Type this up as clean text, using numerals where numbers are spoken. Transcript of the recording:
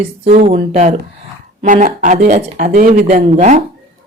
ఉంటారు. మన అదే విధంగా.